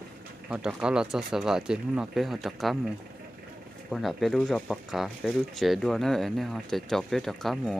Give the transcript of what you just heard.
Ho rov qab los txog Xav Vam ces hnub no peb ho rov qab mus puag nram peb lub zos Pos Qav, peb lub tsev dua na, es nej ho caum caum peb rov qab mus.